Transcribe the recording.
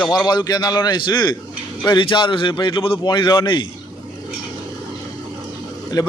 અમારા બાજુ કેનાલો નહીં છે, પછી રિચાર્જ છે, પછી એટલું બધું પાણી રહે નહીં. એટલે.